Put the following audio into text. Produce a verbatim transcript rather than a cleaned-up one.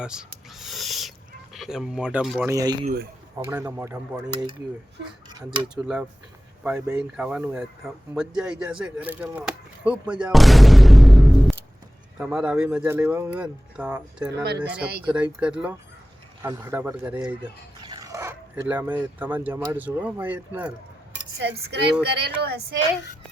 બસ, એમ મોઢામાં પાણી આવી ગયું હોય. આપણે તો મોઢામાં પાણી આવી ગયું હોય. સાંજે ચૂલા પાય બેહીને ખાવાનું હોય તો મજા આવી જશે. ખરેખરમાં ખૂબ મજા આવે. તમારે આવી મજા લેવા હોય ને તો ચેનલને સબસ્ક્રાઈબ કરી લો અને ફટાફટ ઘરે આવી જાઓ, એટલે અમે તમને જમાડશું હો ભાઈ. એટલા સબસ્ક્રાઇબ કરેલું હશે.